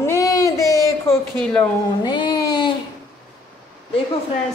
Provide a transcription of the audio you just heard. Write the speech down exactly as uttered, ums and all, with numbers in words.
देखो खिलौने, देखो फ्रेंड्स।